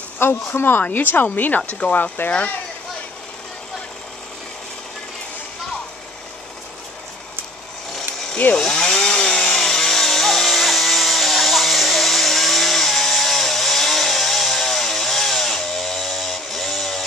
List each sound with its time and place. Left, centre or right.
0.2 s speech: left
1.1 s speech: left
1.7 s speech: left
2.2 s speech: left
8.5 s chainsaw: centre